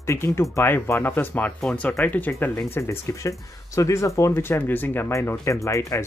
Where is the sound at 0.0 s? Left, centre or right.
Left.